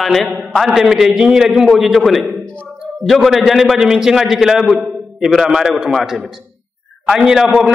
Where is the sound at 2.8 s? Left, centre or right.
Centre.